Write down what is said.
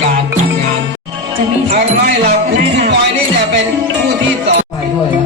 การจัดงาน จะมี ทางไร่เราคุณบอยนี่จะเป็นผู้ที่สองไปด้วยนะ